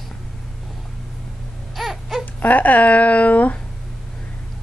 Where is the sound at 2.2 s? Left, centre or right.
Left.